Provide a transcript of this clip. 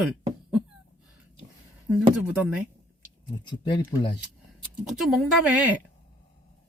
눈 좀 묻었네. 주 때리 뿔라. 좀 먹는다며.